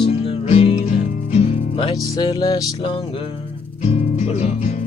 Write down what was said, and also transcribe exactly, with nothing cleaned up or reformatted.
In the rain and nights they last longer. Below.